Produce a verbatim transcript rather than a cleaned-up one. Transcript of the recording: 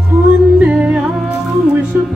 One day I'll wish.